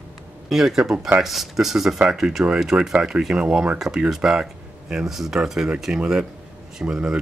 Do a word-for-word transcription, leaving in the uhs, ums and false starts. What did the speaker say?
You get a couple packs. This is a factory droid, Droid Factory, came at Walmart a couple years back, and this is Darth Vader that came with it. Came with another.